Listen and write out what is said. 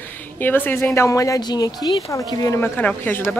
E aí vocês vêm dar uma olhadinha aqui e fala que veio no meu canal, porque ajuda bastante.